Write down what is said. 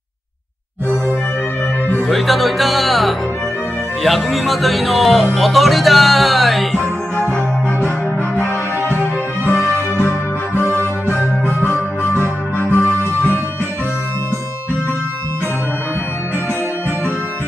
どいたどいた、薬味まといのおとりだい。